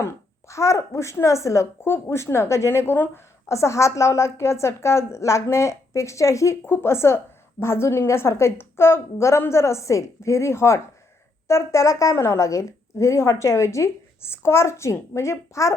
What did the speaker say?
फार उष्ण असलं, खूप उष्ण का जेणेकरून असं हात लावला किंवा चटका लागण्यापेक्षाही खूप असं भाजून निघण्यासारखं इतकं गरम जर असेल, व्हेरी हॉट, तर त्याला काय म्हणावं लागेल? व्हेरी हॉटच्या ऐवजी स्कॉर्चिंग, म्हणजे फार.